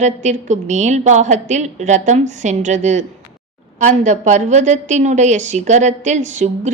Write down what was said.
சிகரத்திற்கு மேல் பாகத்தில் ரதம் சென்றது. அந்த பர்வதத்தினுடைய சிகரத்தில்.